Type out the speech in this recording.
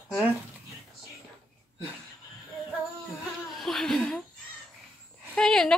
Hả?